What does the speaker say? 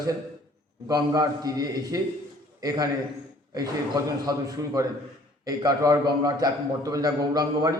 গঙ্গার তীরে এসে এখানে এসে ভজন সাধন শুরু করেন। এই কাটোয়ার গঙ্গার এখন বর্তমানে যা গৌরাঙ্গ বাড়ি।